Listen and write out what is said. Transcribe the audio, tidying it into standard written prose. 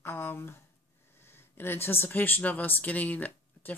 In anticipation of us getting